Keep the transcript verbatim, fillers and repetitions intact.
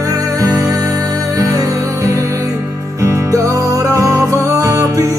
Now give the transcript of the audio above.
God of all.